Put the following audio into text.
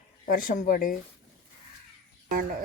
వర్షం పడి.